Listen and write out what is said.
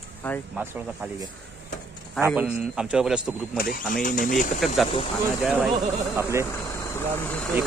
हाय. Mask थोडासा खाली घे. आपण आमच्याबरोबर असतो ग्रुपमध्ये, आम्ही नेहमी एकत्रच जातो. आणि जय भाई आपले. एक.